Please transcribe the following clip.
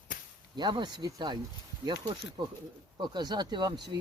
Я вас вітаю. Я хочу показати вам свій.